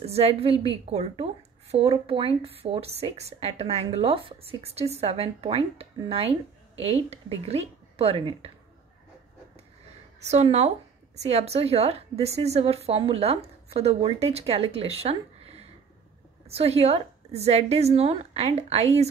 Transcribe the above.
Z will be equal to 4.46 at an angle of 67.98 degree per unit. So now see, observe here, this is our formula for the voltage calculation. So here Z is known and I is